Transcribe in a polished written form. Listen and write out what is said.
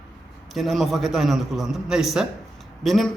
Yine ama fakat aynı anda kullandım. Neyse. Benim